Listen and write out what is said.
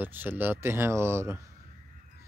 चलाते हैं और।